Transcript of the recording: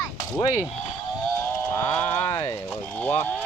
เฮ้ย ไปโอ้ยวัว